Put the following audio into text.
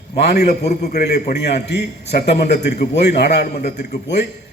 மாநில பொறுப்புகளிலே பணியாற்றி சட்டமன்றத்திற்கு போய் நாடாளுமன்றத்திற்கு போய்.